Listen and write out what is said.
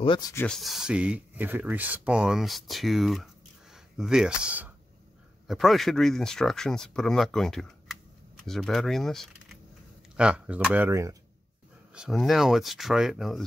Let's just see if it responds to this. I probably should read the instructions, but I'm not going to. Is there a battery in this? Ah, there's no battery in it. So now let's try it. Now.